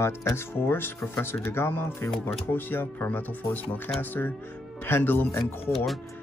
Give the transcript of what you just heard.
Got S-Force, Professor Dagama, Fable Barcosia, Parametalfoes Melcaster, Pendulum and Core.